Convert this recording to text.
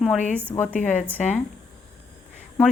মরিচ বতি হয়েছে।